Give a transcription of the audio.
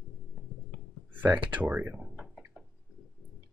factorial.